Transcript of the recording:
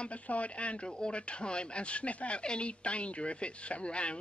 Beside Andrew all the time and sniff out any danger if it's around.